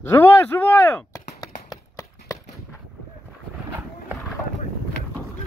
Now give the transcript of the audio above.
Живой, живой он!